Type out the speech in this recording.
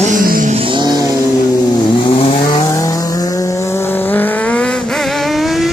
(no speech)